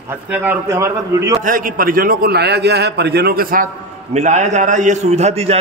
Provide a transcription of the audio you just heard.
हत्या का आरोपी हमारे पास वीडियो है कि परिजनों को लाया गया है, परिजनों के साथ मिलाया जा रहा है, ये सुविधा दी जा।